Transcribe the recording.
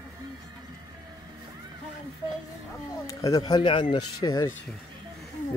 هذا بحال اللي عندنا الشيء هادشي.